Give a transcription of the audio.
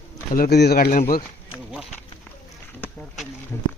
Colour कधी काढला ना बघ.